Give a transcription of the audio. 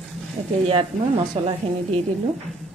এতিয়া ইয়াত মই মছলাখিনি দি দিলোঁ।